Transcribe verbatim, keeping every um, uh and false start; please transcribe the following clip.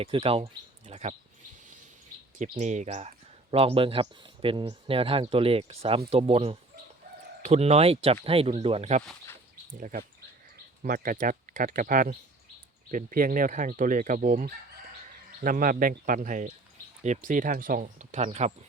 คือเก่านี่แหละครับ คลิปนี้ก็ลองเบิ่งครับ เป็นแนวทางตัวเลข สาม ตัวบน ทุนน้อยจัดให้ด่วนๆครับ นี่แหละครับ มักกะจัดขัดกระพาน เป็นเพียงแนวทางตัวเลขครับผม นำมาแบ่งปันให้ เอฟ ซี ทางช่องทุกท่านครับ